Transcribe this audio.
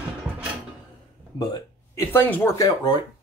But if things work out right,